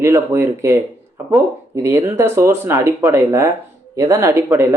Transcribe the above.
வெளியில் போயிருக்கு. அப்போது இது எந்த சோர்ஸ்னு அடிப்படையில், எதன் அடிப்படையில்?